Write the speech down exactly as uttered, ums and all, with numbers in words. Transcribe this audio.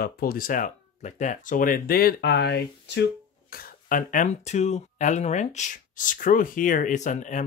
uh, pull this out like that. So what I did, I took an M two Allen wrench. Screw here is an M.